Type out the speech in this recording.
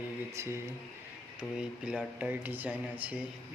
গেছে। তো এই পিলারটায় ডিজাইন আছে।